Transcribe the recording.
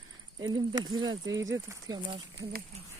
Elimde biraz eğri tutuyorum arkadaşlar.